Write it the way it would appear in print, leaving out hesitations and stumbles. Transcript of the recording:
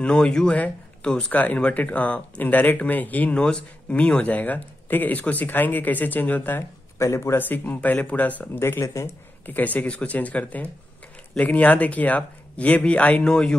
No you है तो उसका इन्वर्टेड इनडायरेक्ट में he knows मी हो जाएगा, ठीक है। इसको सिखाएंगे कैसे चेंज होता है, पहले पूरा देख लेते हैं कि कैसे किसको चेंज करते हैं। लेकिन यहाँ देखिए आप, ये भी I know you.